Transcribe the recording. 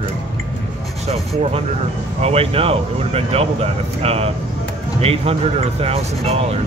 So 400 or, oh wait, no, it would have been double that. $800 or $1,000.